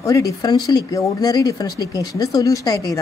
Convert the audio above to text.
ഒരു ordinary differential ഇക്വേഷന്റെ സൊല്യൂഷനായിട്ട് എഴുതാം.